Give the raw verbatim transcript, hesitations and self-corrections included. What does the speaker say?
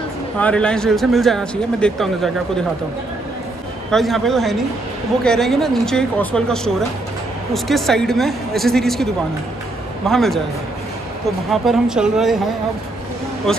हाँ, रिलायंस रिटेल से मिल जाना चाहिए। मैं देखता हूँ जाके, आपको दिखाता हूँ। गाइस यहाँ पे तो है नहीं, वो कह रहे हैं कि ना नीचे एक ऑसवाल का स्टोर है, उसके साइड में एसेसरीज़ की दुकान है, वहाँ मिल जाएगा। तो वहाँ पर हम चल रहे हैं अब।